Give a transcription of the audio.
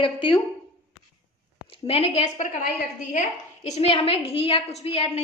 रखती हूँ। मैंने गैस पर कढ़ाई रख दी है, इसमें हमें घी या कुछ भी ऐड नहीं।